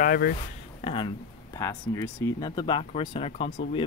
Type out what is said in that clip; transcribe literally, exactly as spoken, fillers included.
Driver and passenger seat. And at the back of our center console, we have